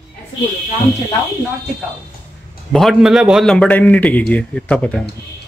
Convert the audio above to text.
ऐसे बोलो, काम चलाओ, नॉट टिकाऊ। बहुत मतलब बहुत लंबा टाइम नहीं टिकेगी, इतना पता है मुझे।